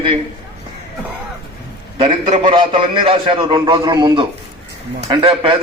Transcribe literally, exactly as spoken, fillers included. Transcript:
దరిద్రపు రాతలన్నీ రాశారు రెండు రోజుల ముందు. అంటే పేద.